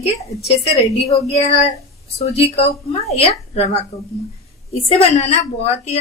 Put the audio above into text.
अच्छे से रेडी हो गया है सूजी का उपमा या रवा का उपमा। इसे बनाना बहुत ही